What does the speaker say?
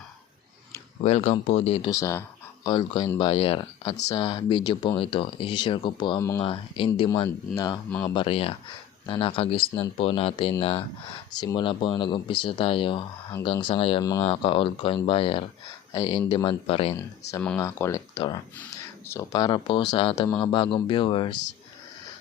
Welcome po dito sa Old Coin Buyer, at sa video pong ito, i-share ko po ang mga in-demand na mga barya na nakagisnan po natin na simula po nag-umpisa tayo hanggang sa ngayon, mga ka-old coin buyer, ay in demand pa rin sa mga collector. So para po sa ating mga bagong viewers,